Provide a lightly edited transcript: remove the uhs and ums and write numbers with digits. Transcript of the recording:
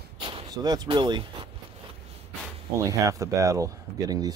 So that's really only half the battle of getting these